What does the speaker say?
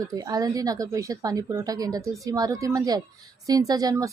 होते. आळंदी नगरपरिषद पाणीपुरवठा केंद्रातील श्री मारुती मंदिरात श्रींचा जन्म.